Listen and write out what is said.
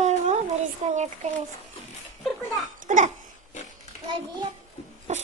Борис Маньяк, конечно. Ты куда? Куда? Наверх.